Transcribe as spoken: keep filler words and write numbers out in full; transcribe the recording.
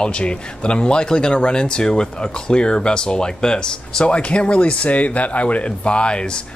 Algae that I'm likely gonna run into with a clear vessel like this. So I can't really say that I would advise